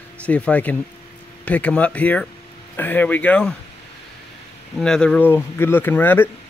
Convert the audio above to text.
See if I can pick him up here. Here we go. Another little good-looking rabbit.